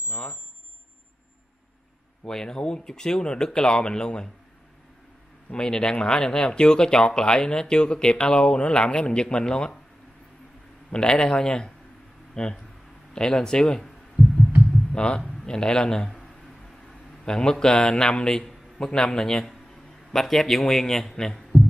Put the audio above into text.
Nó quay nó hú chút xíu nó đứt cái lo mình luôn rồi. Mi này đang mở em thấy không, chưa có chọt lại, nó chưa có kịp alo nữa, làm cái mình giật mình luôn á. Mình để đây thôi nha. Để lên xíu đi. Đó, mình để lên nè. Khoảng mức 5 đi, mức 5 nè nha. Bass chép giữ nguyên nha nè.